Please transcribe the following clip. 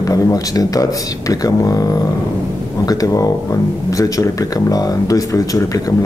Avem accidentați, plecăm în 10 ore plecăm în 12 ore plecăm.